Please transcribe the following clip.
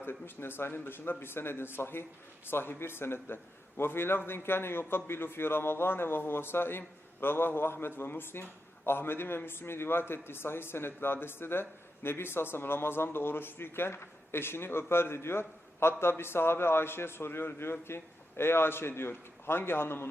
Etmiş Nesai'nin dışında bir senedin sahih, sahih bir senetle. Ve fî lafzin kâne yukabbilu fî Ramazâne ve huve sâim ravahu Ahmed ve Müslim. Ahmet'in ve Müslim'in rivayet ettiği sahih senetli hadiste de Nebi sallallahu aleyhi ve sellem Ramazan'da oruçluyken eşini öperdi diyor. Hatta bir sahabe Ayşe'ye soruyor, diyor ki ey Ayşe diyor, hangi hanımını